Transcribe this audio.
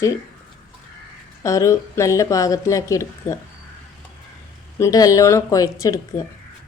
ഒരു നല്ല പാകത്തിനാക്കി എടുക്കുക. എന്നിട്ട് നല്ലോണം കുഴച്ചെടുക്കുക.